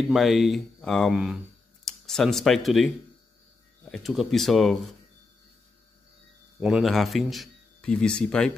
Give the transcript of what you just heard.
My sandspike today. I took a piece of 1.5 inch PVC pipe.